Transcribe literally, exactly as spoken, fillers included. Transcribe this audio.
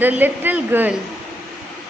The little girl.